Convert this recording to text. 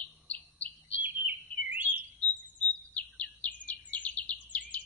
(no speech)